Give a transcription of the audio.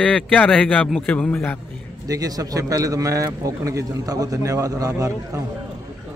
क्या रहेगा मुख्य भूमिका आपकी? देखिए, सबसे पहले तो मैं पोकरण की जनता को धन्यवाद और आभार देता हूँ।